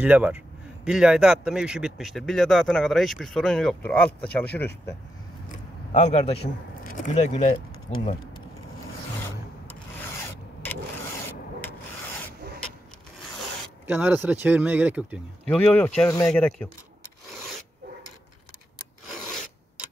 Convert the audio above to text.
Bilye var. Bilyayı dağıttı mı işi bitmiştir. Bilye dağıtana kadar hiçbir sorun yoktur. Altta çalışır, üstte. Al kardeşim. Güle güle kullan. Yani ara sıra çevirmeye gerek yok diyorsun ya. Yok yok yok, çevirmeye gerek yok.